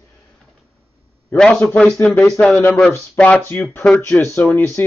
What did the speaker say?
You're also placed in based on the number of spots you purchase. So when you see